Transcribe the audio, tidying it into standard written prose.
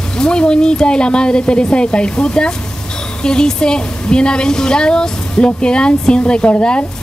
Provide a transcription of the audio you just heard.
Muy bonita de la Madre Teresa de Calcuta, que dice: bienaventurados los que dan sin recordar.